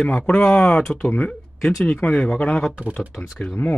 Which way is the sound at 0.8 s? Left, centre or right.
Centre.